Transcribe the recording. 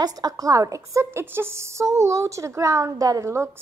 A cloud, except it's just so low to the ground that it looks